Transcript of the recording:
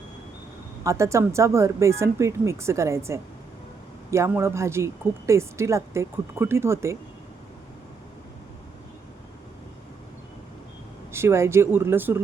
आता चमचाभर बेसन पीठ मिक्स करायचं आहे. यामुळं भाजी खूप टेस्टी लागते, खुटखुटीत होते. शिवाय जे उरलं सुरलं.